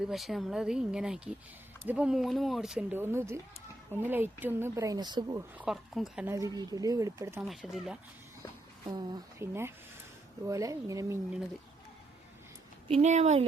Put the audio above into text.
പക്ഷെ നമ്മളത് ഇങ്ങനെ ആക്കി. ഇതിപ്പോൾ 3 മോഡ്സ് ഉണ്ട്. ഒന്ന് ഇത്, ഒന്ന് ലൈറ്റ്, ഒന്ന് ബ്രൈറ്റ്നസ് കുറക്കും, കാരണം ഇത് വീഡിയോയിൽ വെളിപ്പെടുത്താൻ പറ്റത്തില്ല. പിന്നെ ഇതുപോലെ ഇങ്ങനെ മിന്നണത്. പിന്നെ ഞാൻ പറയില്ല.